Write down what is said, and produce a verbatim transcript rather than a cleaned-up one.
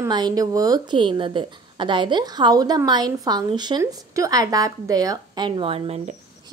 Mind work ചെയ്യുന്നത്, അതായത് how the mind functions to adapt their environment.